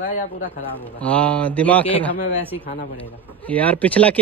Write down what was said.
या पूरा खराब होगा। हाँ दिमाग खराब। केक हमें वैसे ही खाना पड़ेगा। यार पिछला।